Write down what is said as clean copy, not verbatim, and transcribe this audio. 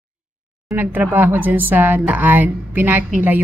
Nagtrabaho dyan sa daan, pinark nila.